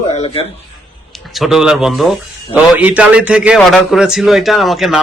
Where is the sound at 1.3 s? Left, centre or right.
Centre.